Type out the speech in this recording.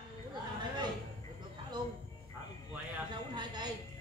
Quýnh hai cây, được thả luôn. Thả quay à. Sao quýnh hai cây?